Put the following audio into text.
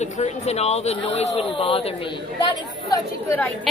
The curtains and all the noise wouldn't bother me. That is such a good idea.